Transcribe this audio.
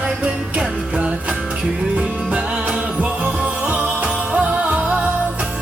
เหมือนกันกลับคืนมาโอ้